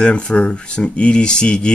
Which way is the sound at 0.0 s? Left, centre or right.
Centre.